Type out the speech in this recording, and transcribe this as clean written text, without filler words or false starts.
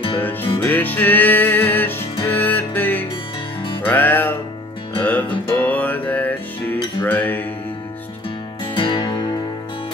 But she wishes she could be proud of the boy that she's raised.